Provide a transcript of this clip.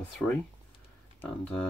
3, and